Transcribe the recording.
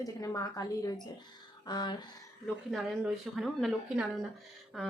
যেখানে মা কালী রয়েছে আর লক্ষ্মী নারায়ণ রয়েছে ওখানেও, না লক্ষ্মী নারায়ণ না,